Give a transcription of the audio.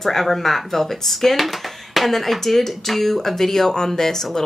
Forever Matte Velvet Skin. And then I did do a video on this a little